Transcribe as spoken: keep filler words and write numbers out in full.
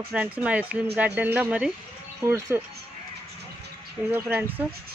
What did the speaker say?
Friends, మా యెరూషలేం గార్డెన్లో మరి ఫ్రూట్స్ ఇదిగో ఫ్రెండ్స్.